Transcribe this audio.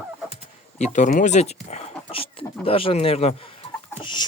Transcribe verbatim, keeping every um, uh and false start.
І тормозять даже, наверное,